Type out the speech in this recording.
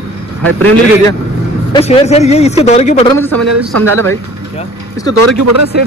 भाई प्रेम ने दे दिया। ए, शेर शेर ये इसके दौरे क्यों पड़ रहे हैं मुझे समझ नहीं आ रहा, समझा ले भाई। क्या? इसके दौरे क्यों पड़ रहे हैं? शेर।